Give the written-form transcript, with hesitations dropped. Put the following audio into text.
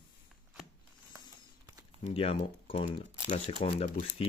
Andiamo con la seconda bustina.